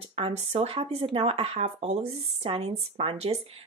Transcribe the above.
I'm so happy that now I have all of these stunning sponges.